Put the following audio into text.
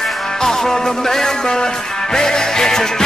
Off of the man, but baby, it's just.